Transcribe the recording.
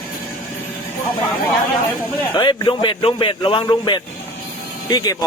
เฮ้ยดงเบ็ดดงเบ็ดระวังดงเบ็ด พี่เก็บ